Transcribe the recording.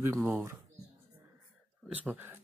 Be more.